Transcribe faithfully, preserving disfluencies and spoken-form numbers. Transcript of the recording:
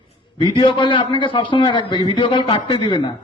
Video কলে আপনাকে সবসময় রাখবে, ভিডিও কল কাটতে দিবে না।